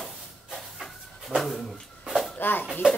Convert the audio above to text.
Baru ya, Umi? Lai.